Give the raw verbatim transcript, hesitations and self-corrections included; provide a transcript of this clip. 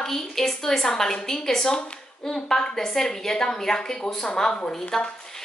Aquí esto de San Valentín, que son un pack de servilletas, mirad qué cosa más bonita.